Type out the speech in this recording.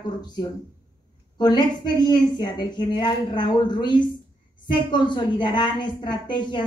Corrupción. Con la experiencia del general Raúl Ruiz, se consolidarán estrategias.